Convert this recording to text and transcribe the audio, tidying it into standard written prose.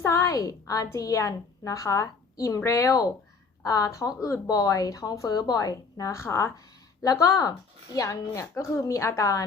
ไส้อาเจียนนะคะ อิ่มเร็ว ท้องอืดบ่อย ท้องเฟ้อบ่อยนะคะ แล้วก็อีกอย่างเนี่ยก็คือมีอาการ